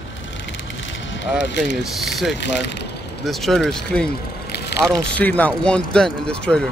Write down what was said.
That thing is sick, man. This trailer is clean. I don't see not one dent in this trailer.